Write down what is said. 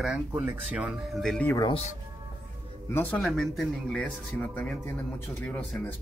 Gran colección de libros, no solamente en inglés, sino también tienen muchos libros en